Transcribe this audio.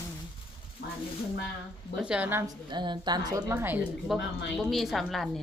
บ้านนี้เพิ่นมา เบิด ว่าจะเอาน้ำตาลสดมาให้ บ่มีซ้ำร้านนี้